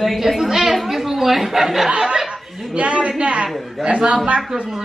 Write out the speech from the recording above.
Just was asking for one. You got it now. That's all my Christmas.